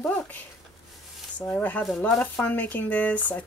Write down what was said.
Book. So I had a lot of fun making this. I